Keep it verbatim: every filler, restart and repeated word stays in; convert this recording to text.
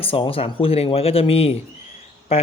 สอง สาม คู่ที่เล็งไว้ก็จะมี